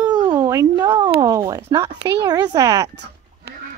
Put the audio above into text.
I know. It's not fair, is it?